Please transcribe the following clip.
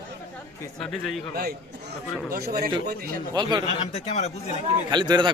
অল্প আমি তো ক্যামেরা বুঝি না। খালি ধরে থাক।